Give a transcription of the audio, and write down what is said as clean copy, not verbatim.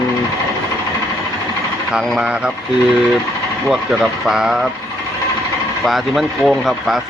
พังมาครับ คือพวกเกี่ยวกับฝาที่มันโค้งครับฝา